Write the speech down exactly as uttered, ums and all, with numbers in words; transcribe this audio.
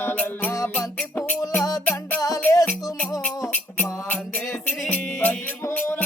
ఆ బంతి పూల దండాలేస్తుమో మా అందెశ్రీ. బంతి పూల.